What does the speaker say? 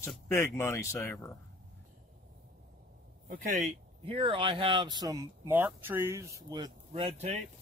It's a big money saver. Okay, here I have some marked trees with red tape.